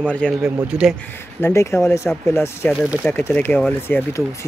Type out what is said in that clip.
हमारे चैनल पे मौजूद है। लंडे के हवाले से आपको लास्ट चादर बच्चा कचरे के हवाले से अभी तो।